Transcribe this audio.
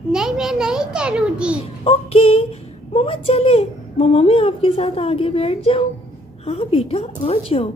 नहीं, मैं नहीं चलूंगी। ओके मम्मा चले। मम्मा मैं आपके साथ आगे बैठ जाऊं? हाँ बेटा आ जाओ।